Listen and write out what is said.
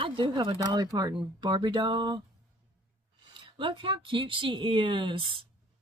I do have a Dolly Parton Barbie doll. Look how cute she is.